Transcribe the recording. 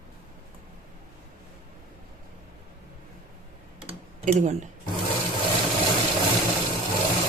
ఇదిగోండి.